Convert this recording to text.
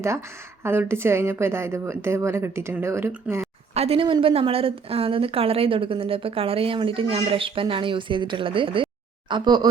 ഇതാ അത് ഒട്ടിച്ച് കഴിഞ്ഞപ്പോൾ ഇതാ ഇതേപോലെ കിട്ടിയിട്ടുണ്ട്. അതിന് മുൻപ് നമ്മൾ അതൊന്ന് കളർ ചെയ്ത് കൊടുക്കുന്നുണ്ട്. അപ്പോൾ കളർ ചെയ്യാൻ വേണ്ടിയിട്ട് ഞാൻ ബ്രഷ് പെന്നാണ് യൂസ് ചെയ്തിട്ടുള്ളത്. അപ്പോൾ.